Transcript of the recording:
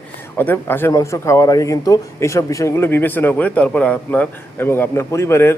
অতএব হাঁসের মাংস খাওয়ার আগে কিন্তু এইসব বিষয়গুলো বিবেচনা করে তারপর আপনার এবং আপনার পরিবারের।